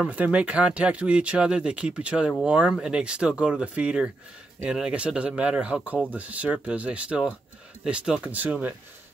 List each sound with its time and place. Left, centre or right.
0.0 s speech: centre